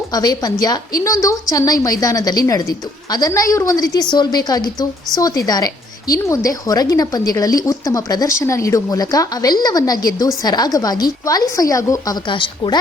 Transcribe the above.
ಅವೇ ಪಂದ್ಯ, ಇನ್ನೊಂದು ಚೆನ್ನೈ ಮೈದಾನದಲ್ಲಿ ನಡೆದಿತ್ತು. ಅದನ್ನ ಇವರು ಒಂದ್ ರೀತಿ ಸೋಲ್ಬೇಕಾಗಿತ್ತು, ಸೋತಿದ್ದಾರೆ. ಇನ್ಮುಂದೆ ಹೊರಗಿನ ಪಂದ್ಯಗಳಲ್ಲಿ ಉತ್ತಮ ಪ್ರದರ್ಶನ ನೀಡುವ ಮೂಲಕ ಅವೆಲ್ಲವನ್ನ ಗೆದ್ದು ಸರಾಗವಾಗಿ ಕ್ವಾಲಿಫೈ ಆಗೋ ಅವಕಾಶ ಕೂಡ.